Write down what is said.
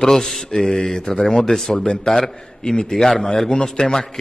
Nosotros trataremos de solventar y mitigar, ¿no? Hay algunos temas que